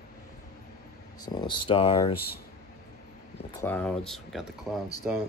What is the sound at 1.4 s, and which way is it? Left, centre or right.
Speech, centre.